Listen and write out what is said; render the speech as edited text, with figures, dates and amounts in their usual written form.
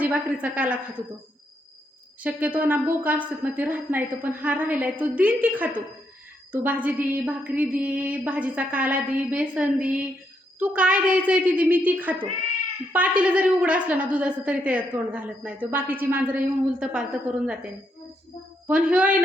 भाकरीचा काला खातो तो. शक्यतो ना बोका असतात ना ते राहत नाही तो, पण हा राहिलाय तो दिन ती खातो. तू भाजी दी, भाकरी दी, भाजीचा काला दी, बेसन दी, तू काय द्यायचंय ती दी, मी ती खातो. पातीला जरी उघडं असलं ना दुधाचं तरी त्याच्यात तोंड घालत नाही तो. बाकीची मांजरं येऊन उलतं पालतं करून जाते. पण ह्यो आहे.